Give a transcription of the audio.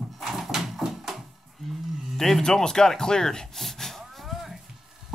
David's almost got it cleared.